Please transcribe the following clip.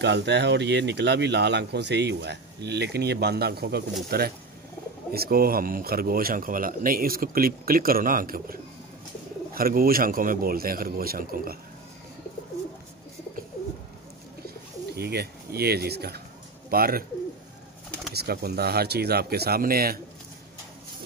निकालता है और ये निकला भी लाल आंखों से ही हुआ है, लेकिन ये बंद आंखों का कबूतर है। इसको हम खरगोश आंखों वाला नहीं, इसको क्लिक करो ना आंख के ऊपर, खरगोश आंखों में बोलते हैं, खरगोश आंखों का। ठीक है, ये जी इसका पर, इसका कुंदा, हर चीज़ आपके सामने है।